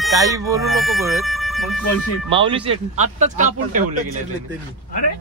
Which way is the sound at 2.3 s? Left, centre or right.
Centre.